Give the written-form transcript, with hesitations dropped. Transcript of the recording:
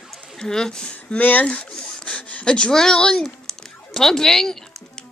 Man, adrenaline pumping.